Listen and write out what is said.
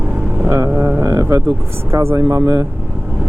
Według wskazań mamy.